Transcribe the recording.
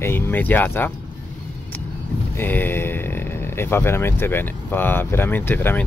È immediata e va veramente bene, va veramente veramente.